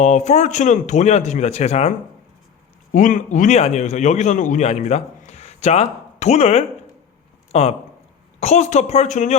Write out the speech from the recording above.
Fortune은 돈이라는 뜻입니다. 재산. 운이 아니에요. 그래서 여기서는 운이 아닙니다. 자, 돈을 cost a fortune은요.